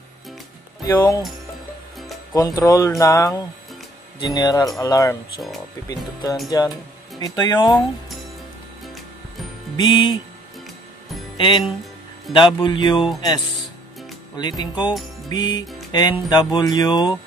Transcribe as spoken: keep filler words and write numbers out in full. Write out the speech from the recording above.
Yung control ng general alarm. So, pipindot ka lang dyan. Ito yung B N W S. Ulitin ko, B N W.